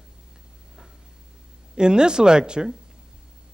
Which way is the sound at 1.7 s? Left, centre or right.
Right.